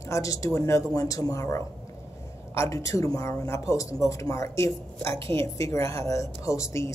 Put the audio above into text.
I'll just do another one tomorrow. I'll do two tomorrow and I'll post them both tomorrow if I can't figure out how to post these.